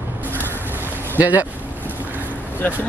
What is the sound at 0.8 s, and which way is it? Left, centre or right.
Boat, right.